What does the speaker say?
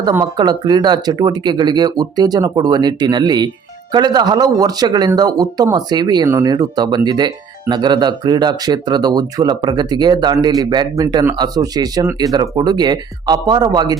ಮಕ್ಕಳ ಕ್ರೀಡಾ ಚಟುವಟಿಕೆಗಳಿಗೆ ಉತ್ತೇಜನ ಕೊಡುವ ನಿಟ್ಟಿನಲ್ಲಿ ಕಳೆದ ಹಲವು ವರ್ಷಗಳಿಂದ ಉತ್ತಮ ಸೇವೆಯನ್ನು ನೀಡುತ್ತಾ ಬಂದಿದೆ. ನಗರದ ಕ್ರೀಡಾ ಕ್ಷೇತ್ರದ ಉಜ್ವಲ ಪ್ರಗತಿಗೆ ದಾಂಡೇಲಿ ಬ್ಯಾಡ್ಮಿಂಟನ್ ಅಸೋಸಿಯೇಷನ್ ಇದರ ಕೊಡುಗೆ ಅಪಾರವಾಗಿದೆ.